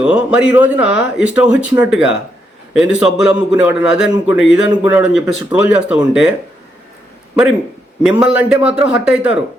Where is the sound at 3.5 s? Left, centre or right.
Left.